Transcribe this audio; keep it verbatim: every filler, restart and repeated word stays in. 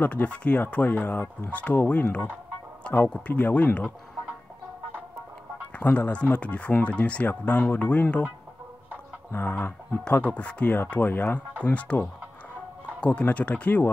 Tujafikia hatua ya kuinstall window au kupiga window, kwanza lazima tujifunze jinsi ya kudownload window na mpaka kufikia hatua ya kuinstall. Kwa kinachotakiwa.